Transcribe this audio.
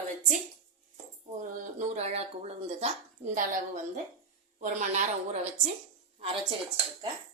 வச்சு ஒரு 100 அழாக்கு உளுந்து தான் இந்த அளவு வந்து 1 மணி நேரம் ஊற வச்சு அரைச்சி வச்சுருக்கேன்.